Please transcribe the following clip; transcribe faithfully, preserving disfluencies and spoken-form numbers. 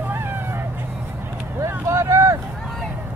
Where's Butter?